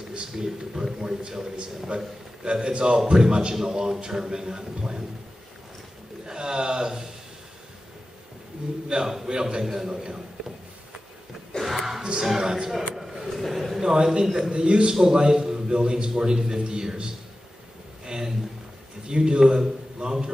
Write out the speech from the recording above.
We speak to put more utilities in, but it's all pretty much in the long-term Manhattan plan. No, we don't take that into account. It's a simple answer. No, I think that the useful life of a building is 40 to 50 years. And if you do a long-term